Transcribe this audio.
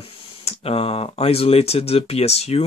isolated PSU.